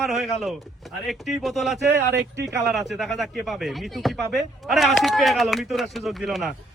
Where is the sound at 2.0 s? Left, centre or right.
Right.